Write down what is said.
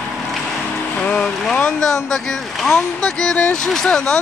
うん、なんであんだけ練習したら。